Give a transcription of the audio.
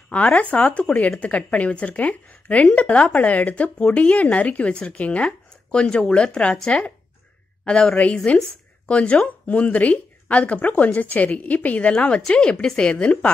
அரை சாத்துக்குடி எடுத்து கட் பண்ணி வச்சுருக்கேன். 2 பலாப்பழம் எடுத்து பொடியை நறுக்கி வச்சுருக்கேங்க. கொஞ்சம் உலர் திராட்சை, அதாவது ரைசின்ஸ், கொஞ்சம் முந்திரி, அதுக்கப்புறம் கொஞ்சம் செரி. இப்போ இதெல்லாம் வச்சு எப்படி செய்யறதுன்னு.